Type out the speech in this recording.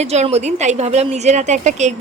জন্মদিন, তাই ভাবলাম নিজের হাতে একটা কেক।